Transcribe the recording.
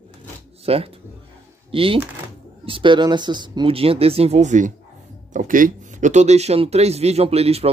Certo? E esperando essas mudinhas desenvolver, tá ok? Eu tô deixando três vídeos, uma playlist para